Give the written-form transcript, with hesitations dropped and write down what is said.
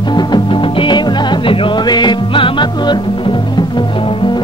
Iwla le rowe mama kur.